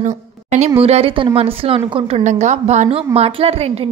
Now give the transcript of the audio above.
అని మురారి తన మనసులో అనుకుంటుండగా భాను మాట్లాడరేంటండి?